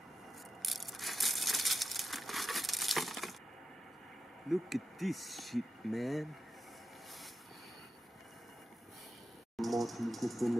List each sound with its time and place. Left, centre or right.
0.6 s crushing: centre
4.5 s speech: centre
9.6 s a sound: centre